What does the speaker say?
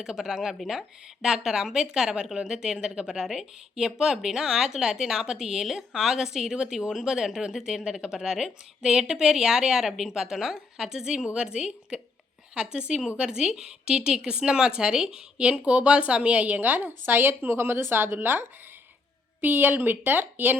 தேர்ந்தெடுக்கப்படுறாங்க அப்படின்னா டாக்டர் அம்பேத்கர் அவர்கள் வந்து தேர்ந்தெடுக்கப்படுறாரு. எப்போ அப்படின்னா 1947 ஆகஸ்ட் 29 அன்று வந்து தேர்ந்தெடுக்கப்படுறாரு. இந்த 8 பேர் யார் யார் அப்படின்னு பார்த்தோன்னா HC Mukherjee, TT Krishnamachari, N Gopalsamy Iyengar, Syed Mohammad Saadulla, PL Mitter, N.